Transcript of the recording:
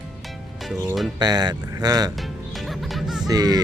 085 4